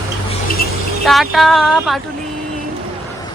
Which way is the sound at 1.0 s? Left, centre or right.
Centre.